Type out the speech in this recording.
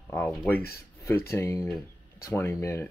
Waste 15 to 20 minutes.